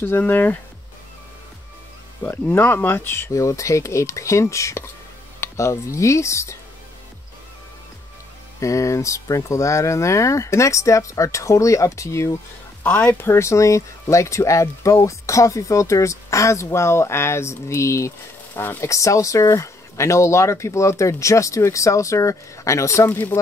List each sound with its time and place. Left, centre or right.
0.0 s speech: left
2.2 s speech: left
2.5 s speech: left
3.3 s speech: left
8.5 s speech: left
12.8 s speech: centre
13.2 s speech: left
18.5 s speech: left
18.9 s speech: left